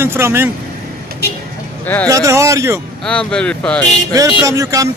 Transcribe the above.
From him. Yeah, brother, how are you? I'm very fine. Where from you come?